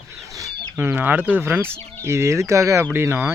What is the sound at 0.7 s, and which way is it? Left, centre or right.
Speech, right.